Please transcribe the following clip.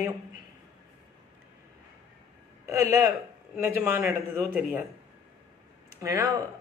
இல்லை நிஜமாக நடந்ததோ தெரியாது. ஏன்னா